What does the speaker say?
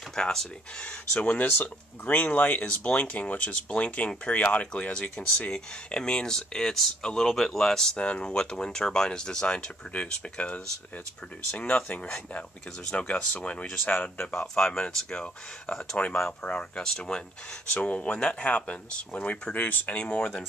Capacity. So when this green light is blinking, which is blinking periodically as you can see, it means it's a little bit less than what the wind turbine is designed to produce, because it's producing nothing right now because there's no gusts of wind. We just had it about 5 minutes ago, 20 mile per hour gust of wind. So when that happens, when we produce any more than